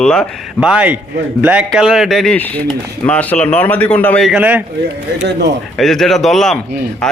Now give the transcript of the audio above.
ভাই, ব্ল্যাক কালারের ডেনিশ, মাশাআল্লাহ। নরমাদি কোনটা ভাই এখানে? এটা নর। এই যে যেটা ধরলাম। আর